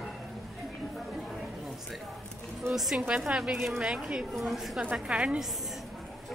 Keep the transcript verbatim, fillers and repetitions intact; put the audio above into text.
Não sei. Os cinquenta Big Mac com cinquenta carnes.